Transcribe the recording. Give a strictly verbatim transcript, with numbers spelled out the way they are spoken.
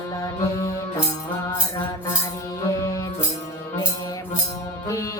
નર નારીએ નેવે મૂકી.